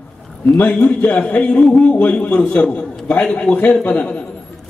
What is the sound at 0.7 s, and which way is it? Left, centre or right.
A man's voice, left.